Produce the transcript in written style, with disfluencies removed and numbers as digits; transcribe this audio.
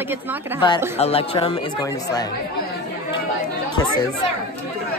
Like, it's not gonna happen. But Electrum is going to slay. Kisses.